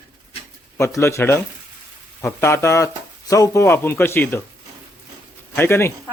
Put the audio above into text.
पतलं छडंग. फक्त आता चव पाहू आपण कशी इथं आहे का नाही.